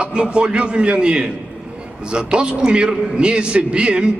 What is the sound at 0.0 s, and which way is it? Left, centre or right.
A man's voice, right.